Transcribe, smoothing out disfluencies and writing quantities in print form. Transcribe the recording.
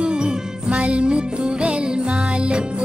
මල් මුතු වැල් මාල.